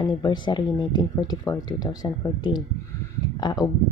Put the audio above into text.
Anniversary 1944-2014.